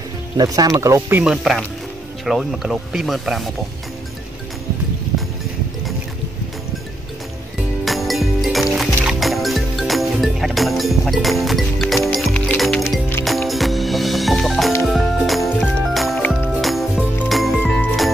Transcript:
នៅផ្សារ1គីឡូ 25000 ឆ្លូញ1គីឡូ 25000 បងប្អូន។